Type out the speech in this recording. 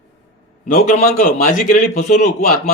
9 क्रमांक, माझी केलेली फसवणूक व आत्मा.